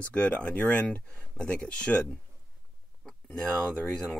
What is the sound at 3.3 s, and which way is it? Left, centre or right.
Speech, centre.